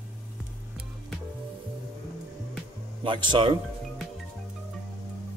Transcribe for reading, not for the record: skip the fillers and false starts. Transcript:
Like so.